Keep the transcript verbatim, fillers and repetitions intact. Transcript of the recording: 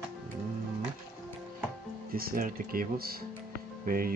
Mm. These are the cables where you